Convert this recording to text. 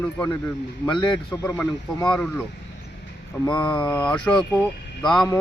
కొన్ని మల్లేటి సుబ్రహ్మణ్యం కుమారుళ్ళు మా అశోకు, దాము.